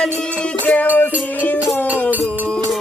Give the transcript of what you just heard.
কেউ চিনো গো।